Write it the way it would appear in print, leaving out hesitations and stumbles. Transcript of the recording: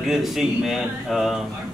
Good to see you, man.